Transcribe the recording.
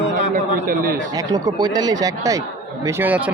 1,45,000। 1,45,000 একটাই? বেশি হয়ে যাচ্ছে।